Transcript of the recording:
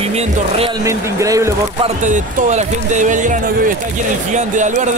Realmente increíble por parte de toda la gente de Belgrano que hoy está aquí en el Gigante de Alberdi.